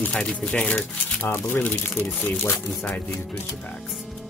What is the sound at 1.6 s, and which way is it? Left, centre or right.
Speech, left.